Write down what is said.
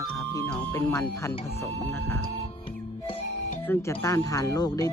นะคะพี่น้องเป็นมันพันธุ์ผสมนะคะ ซึ่งจะต้านทานโรคได้